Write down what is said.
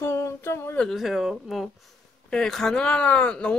좀 올려주세요. 뭐, 예, 가능한 한 너무.